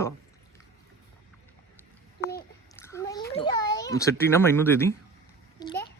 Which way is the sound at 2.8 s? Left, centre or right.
Centre.